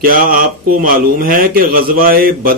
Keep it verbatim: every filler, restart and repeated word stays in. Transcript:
क्या आपको मालूम है कि ग़ज़वा?